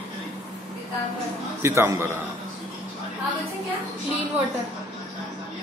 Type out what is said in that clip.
Pitambara. Clean water.